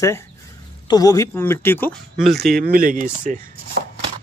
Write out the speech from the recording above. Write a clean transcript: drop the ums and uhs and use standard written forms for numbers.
है तो वो भी मिट्टी को मिलेगी इससे।